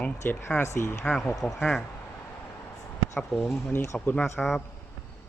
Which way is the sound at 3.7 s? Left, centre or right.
Left.